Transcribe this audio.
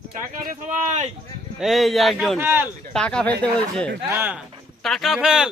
টাকা রে সবাই। এই যে একজন টাকা ফেলতে বলছে। হ্যাঁ, টাকা ফেল।